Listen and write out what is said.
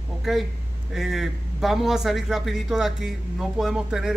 Ok, vamos a salir rapidito de aquí. No podemos tener